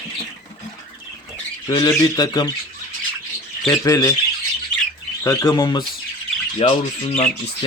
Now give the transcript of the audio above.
Şöyle bir takım tepeli takımımız yavrusundan.